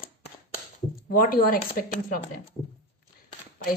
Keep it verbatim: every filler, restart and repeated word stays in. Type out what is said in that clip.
What you are expecting from them.